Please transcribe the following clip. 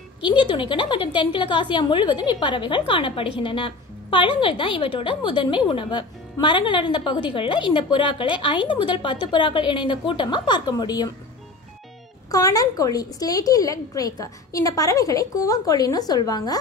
இந்திய துணைக்கண்டம் மற்றும் தென்கிழக்கு ஆசியா முழுவதும் இப்பறவைகள் காணப்படுகின்றன. பழங்கள் தான் இவற்றோட முதன்மை உணவு. மரங்கள் அடர்ந்த பகுதிகளில் இந்த புறாக்களை 5 முதல் 10 புறாக்கள் இணைந்த கூட்டமாக பார்க்க முடியும். காணான் கோழி, ஸ்லேட்டி லெக் கிரேக். இந்த பறவைகளை கூவாங்கோழின்னு சொல்வாங்க.